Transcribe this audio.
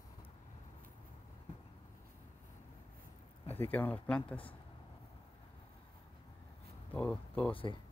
Así quedan las plantas. Todo se.